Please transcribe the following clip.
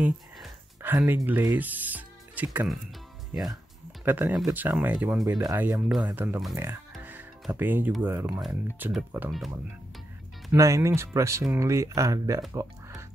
Honey glazed chicken ya. Kelihatannya hampir sama ya, cuman beda ayam doang ya teman-teman ya. Tapi ini juga lumayan sedap kok teman-teman. Nah, ini surprisingly ada kok.